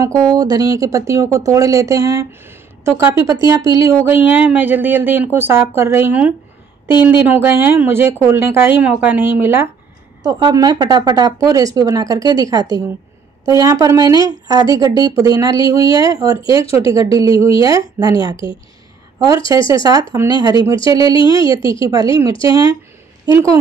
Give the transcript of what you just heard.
को धनिया की पत्तियों को तोड़ लेते हैं। तो काफ़ी पत्तियां पीली हो गई हैं, मैं जल्दी जल्दी इनको साफ़ कर रही हूँ। 3 दिन हो गए हैं, मुझे खोलने का ही मौका नहीं मिला। तो अब मैं फटाफट आपको रेसिपी बना करके दिखाती हूँ। तो यहाँ पर मैंने आधी गड्डी पुदीना ली हुई है और एक छोटी गड्डी ली हुई है धनिया की, और 6 से 7 हमने हरी मिर्चें ले ली हैं। ये तीखी वाली मिर्चें हैं। इनको